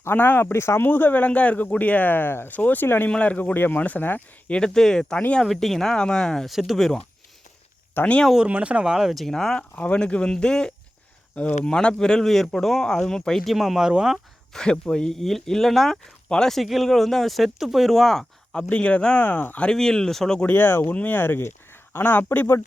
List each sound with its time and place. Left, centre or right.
0.0 s speech: left
0.9 s speech: left
3.1 s speech: left
4.4 s speech: centre
6.5 s speech: centre
8.0 s speech: left
8.4 s speech: right
9.2 s speech: centre
9.7 s speech: left; by 14.2 s centre
14.5 s speech: centre
18.7 s speech: left
19.7 s speech: centre
20.4 s speech: left